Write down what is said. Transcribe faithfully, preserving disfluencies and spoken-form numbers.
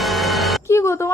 কি গো তোমার?